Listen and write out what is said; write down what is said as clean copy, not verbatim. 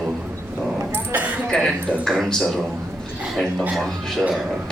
Karan. Karan sir and ನಮ್ಮ.